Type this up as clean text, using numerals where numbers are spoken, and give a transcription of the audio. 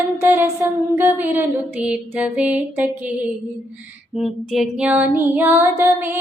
ಸಂತರ ಸಂಗವಿರಲು ತೀರ್ಥವೇತಕೆ, ನಿತ್ಯ ಜ್ಞಾನಿಯಾದ.